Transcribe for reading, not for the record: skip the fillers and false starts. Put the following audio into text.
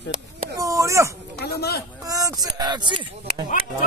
Boriya. Sexy.